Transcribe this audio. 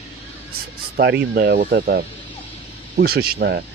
Старинная вот эта пышечная.